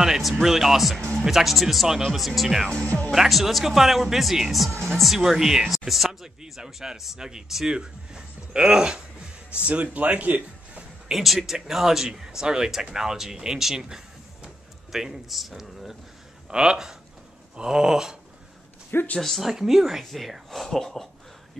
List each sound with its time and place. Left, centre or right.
0.0 s speech: centre; by 10.8 s right
11.1 s speech: centre
16.4 s speech: centre
19.1 s speech: centre